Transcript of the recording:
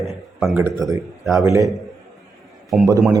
പങ്കെടുത്തത്. രാവിലെ 9 മണി.